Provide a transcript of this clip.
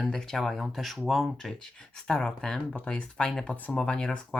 Będę chciała ją też łączyć z tarotem, bo to jest fajne podsumowanie rozkładu.